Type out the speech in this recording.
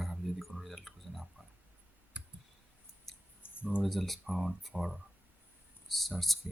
দেখাবে যদি কোনো রেজাল্ট খুঁজে না পায়। No results found for search key.